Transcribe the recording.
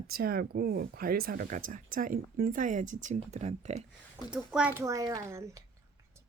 야채하고 과일 사러 가자. 자, 인사해야지 친구들한테. 구독과 좋아요, 알람.